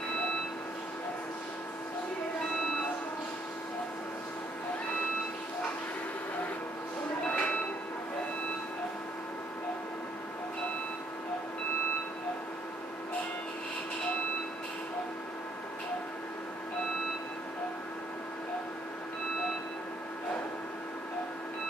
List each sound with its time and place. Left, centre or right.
7.2 s train: left